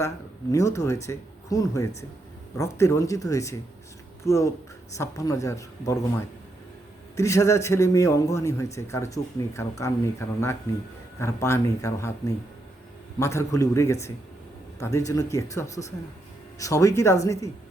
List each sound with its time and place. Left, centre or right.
0.5 s speech: centre
7.2 s speech: centre
13.1 s speech: centre